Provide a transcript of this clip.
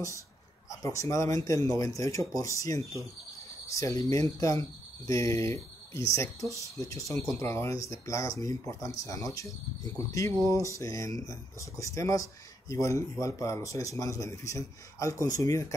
Aproximadamente el 98% se alimentan de insectos. De hecho, son controladores de plagas muy importantes en la noche, en cultivos, en los ecosistemas. Igual para los seres humanos benefician al consumir.